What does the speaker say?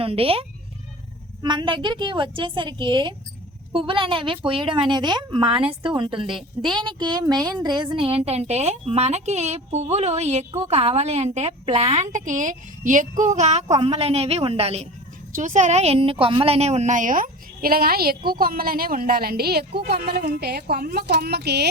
నుండి మన దగ్గరికి వచ్చేసరికి పువ్వులు అనేవి పూయడం అనేది మానేస్తూ ఉంటుంది. దీనికి మెయిన్ రీజన్ ఏంటంటే మనకి పువ్వులు ఎక్కువ కావాలి అంటే ప్లాంట్కి ఎక్కువగా కొమ్మలు అనేవి ఉండాలి. చూసారా ఎన్ని కొమ్మలు అనేవి ఉన్నాయో? ఇలాగా ఎక్కువ కొమ్మలు అనేవి ఉండాలండి. ఎక్కువ కొమ్మలు ఉంటే కొమ్మ కొమ్మకి.